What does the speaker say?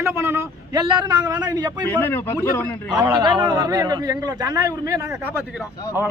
என்ன பண்ணணும்? எல்லாரும் நாங்க வேணா இனி எப்பயும் எங்களோட ஜனநாயக உரிமையை நாங்க காப்பாத்திக்கிறோம்.